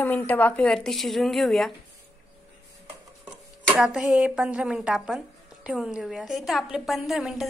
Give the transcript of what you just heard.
मिनिटं वाफेवरती शिजून घेऊया. तर आता हे 15 मिनिटं आपण ठेवून देऊया. तर इथं आपले 15 मिनिटं.